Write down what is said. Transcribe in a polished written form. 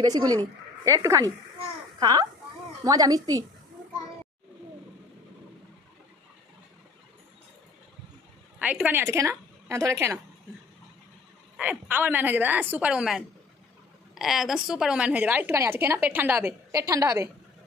বেশি গুলিনি, একটুখানি খাও, মজা মিষ্টি। আর একটুখানি আছে, খেয়ে না, হ্যাঁ ধরে খেয়ে না। আরে আওয়ার ম্যান হয়ে যাবে, হ্যাঁ সুপার ওম্যান, একদম সুপার ওম্যান হয়ে যাবে। আর একটুখানি আছে, খেয়ে না, পেট ঠান্ডা হবে, পেট ঠান্ডা হবে।